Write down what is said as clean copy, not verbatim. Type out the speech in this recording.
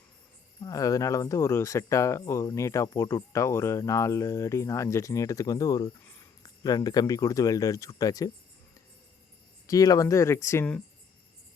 அதனால் வந்து ஒரு செட்டாக ஒரு நீட்டாக போட்டு விட்டா ஒரு 4 அடி 5 அடி நீட்டத்துக்கு வந்து ஒரு 2 கம்பி கொடுத்து வெல்டு அடிச்சு விட்டாச்சு. கீழே வந்து ரெக்ஸின்.